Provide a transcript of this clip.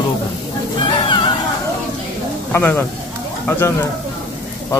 하나가 하잖아.